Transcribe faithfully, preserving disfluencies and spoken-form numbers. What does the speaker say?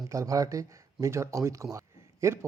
তার ভাড়াটে মেজর অমিত কুমার। এরপর।